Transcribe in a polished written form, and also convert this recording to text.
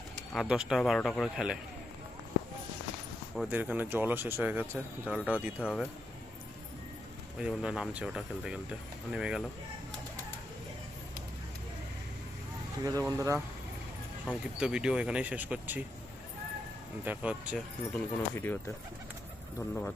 আর 10টা 12টা করে খেলে। ওদের এখানে জলও শেষ হয়ে গেছে, জলটাও দিতে হবে। ওই যে বন্ধুরা নামছে ওটা খেলতে খেলতে নেমে গেল। ঠিক আছে বন্ধুরা, সংক্ষিপ্ত ভিডিও এখানেই শেষ করছি। দেখা হচ্ছে নতুন কোনো ভিডিওতে। ধন্যবাদ।